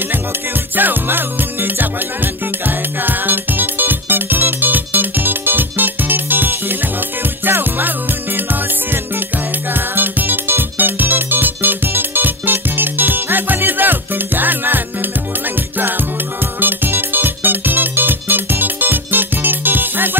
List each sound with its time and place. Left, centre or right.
0.7 s music: right
9.8 s music: right
16.5 s music: right